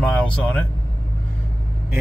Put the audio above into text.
Miles on it.